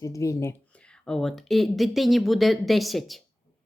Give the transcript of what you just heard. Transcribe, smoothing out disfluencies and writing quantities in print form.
Від війни. От. І дитині буде 10.